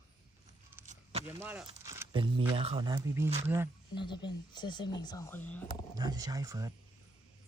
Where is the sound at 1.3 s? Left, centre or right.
Centre.